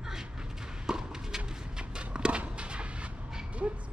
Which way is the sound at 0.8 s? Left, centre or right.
Centre.